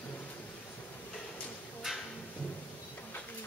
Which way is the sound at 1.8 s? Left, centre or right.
Centre.